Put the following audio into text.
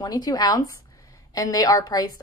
22 ounce, and they are priced